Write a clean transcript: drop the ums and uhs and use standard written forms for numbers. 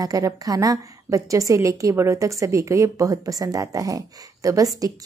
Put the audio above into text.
बनाकर अब खाना बच्चों से लेके बड़ों तक सभी को ये बहुत पसंद आता है। तो बस टिक्की।